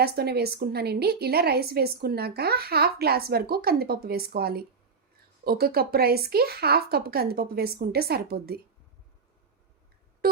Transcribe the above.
గ్లాస్తోనే వేసుకుంటున్నానండి. ఇలా రైస్ వేసుకున్నాక హాఫ్ గ్లాస్ వరకు కందిపప్పు వేసుకోవాలి. ఒక కప్పు రైస్కి హాఫ్ కప్పు కందిపప్పు వేసుకుంటే సరిపోద్ది. 2